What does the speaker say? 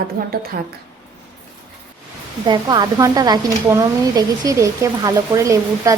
আধ ঘন্টা থাক। দেখো আধ ঘন্টা রাখিনি, 15 মিনিট রেখেছি। রেখে ভালো করে লেবুটা।